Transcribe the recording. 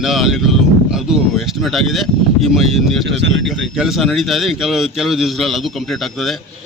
ಹಳ್ಳಿಗಳಲ್ಲೂ ಅದು ಎಸ್ಟಿಮೇಟ್ ಆಗಿದೆ. ಕೆಲಸ ನಡೀತಾ ಇದೆ. ಕೆಲವು ದಿವಸಗಳಲ್ಲಿ ಅದು ಕಂಪ್ಲೀಟ್ ಆಗ್ತದೆ.